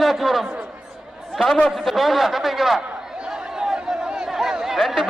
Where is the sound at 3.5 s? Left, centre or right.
Centre.